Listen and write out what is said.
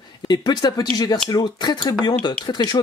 Et petit à petit, j'ai versé l'eau très très bouillante, très très chaude.